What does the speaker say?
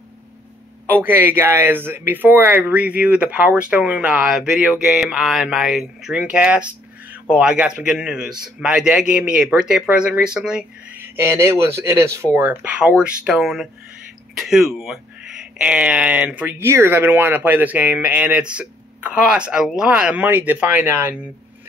Okay, guys, before I review the Power Stone video game on my Dreamcast, well, I got some good news. My dad gave me a birthday present recently, and it is for Power Stone 2. And for years I've been wanting to play this game, and it's cost a lot of money to find on